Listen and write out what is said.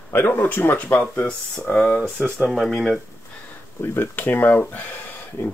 I don't know too much about this system. I mean, I believe it came out in